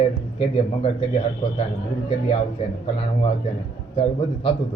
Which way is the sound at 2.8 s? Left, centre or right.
Left.